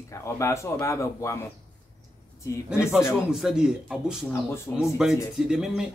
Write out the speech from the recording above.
Ɔbaa so ɔbaa bɛboa mo. Nti na nipa so ahu sɛdeɛ abosom no ɔmo ban titie deɛ meme.